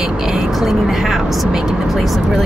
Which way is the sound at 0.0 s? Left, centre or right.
Centre.